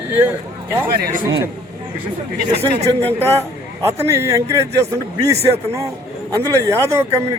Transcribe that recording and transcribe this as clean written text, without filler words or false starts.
కిషన్ చంద్ అంట, అతను ఎంకరేజ్ చేస్తుంటే బీసీ అతను, అందులో యాదవ కమ్యూనిటీ.